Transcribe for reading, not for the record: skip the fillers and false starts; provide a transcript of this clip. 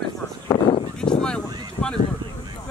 Get your money work. Get your money's worth.